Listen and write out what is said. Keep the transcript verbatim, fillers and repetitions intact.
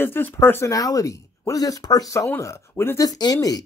Is this personality? What is this persona? What is this image?